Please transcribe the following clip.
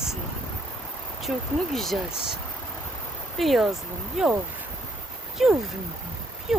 Çok mu güzelsin? Beyazlım yavrum. Yavrum.